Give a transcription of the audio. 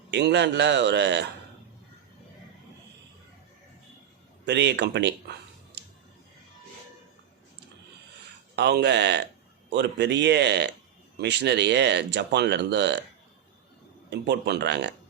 இங்கிலாந்தில் ஒரு பெரிய கம்பெனி, அவங்க ஒரு பெரிய மிஷினரியை ஜப்பான்லேருந்து இம்போர்ட் பண்ணுறாங்க.